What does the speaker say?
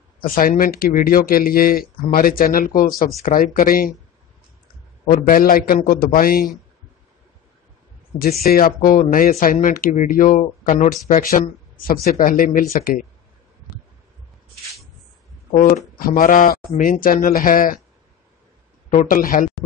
Assignment की video के लिए हमारे चैनल को सब्सक्राइब करें और बेल आइकन को दबाएं, जिससे आपको नए असाइनमेंट की वीडियो का नोटिफिकेशन सबसे पहले मिल सके। और हमारा मेन चैनल है टोटल हेल्प।